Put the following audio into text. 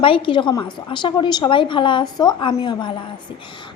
সবাই কীরকম আছো? আশা করি সবাই ভালো আছো, আমিও ভালো আছি।